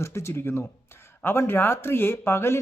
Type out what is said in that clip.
സൃഷ്ടിച്ചിരിക്കുന്നു. അവൻ രാത്രിയെ പകലിന്.